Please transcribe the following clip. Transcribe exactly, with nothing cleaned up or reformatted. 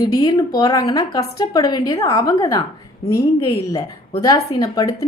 திடீர்னு போறாங்கன்னா கஷ்டப்பட வேண்டியது அவங்க தான், நீங்க இல்லை. உதாசீனப்படுத்தி.